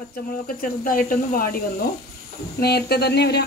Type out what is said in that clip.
പച്ചമുളകൊക്കെ ചെറുതായിട്ടൊന്ന് വാടി വന്നു. നേരത്തെ തന്നെ ഒരു